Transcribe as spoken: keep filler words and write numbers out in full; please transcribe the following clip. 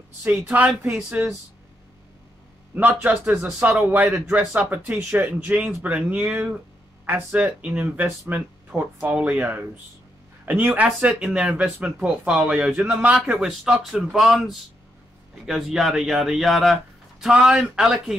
See timepieces not just as a subtle way to dress up a t-shirt and jeans, but a new asset in investment portfolios. A new asset in their investment portfolios. In the market where stocks and bonds, it goes yada, yada, yada. Time Aleki.